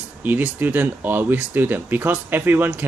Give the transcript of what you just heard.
elite student or a weak student because everyone can.